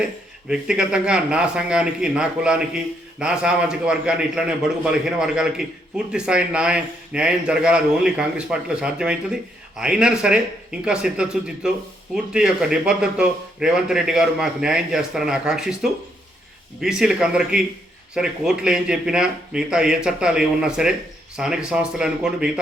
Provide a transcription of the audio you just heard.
వ్యక్తిగతంగా నా సంఘానికి, నా కులానికి, నా సామాజిక వర్గాన్ని, ఇట్లానే బడుగు బలహీన వర్గాలకి పూర్తి స్థాయి న్యాయం జరగాలి. అది ఓన్లీ కాంగ్రెస్ పార్టీలో సాధ్యమవుతుంది. అయినా సరే ఇంకా చిత్తశుద్ధితో పూర్తి యొక్క నిబద్ధతతో రేవంత్ రెడ్డి గారు మాకు న్యాయం చేస్తారని ఆకాంక్షిస్తూ, బీసీలకు అందరికీ సరే కోర్టులో ఏం చెప్పినా, మిగతా ఏ చట్టాలు ఏమున్నా సరే, స్థానిక సంస్థలు అనుకోండి, మిగతా.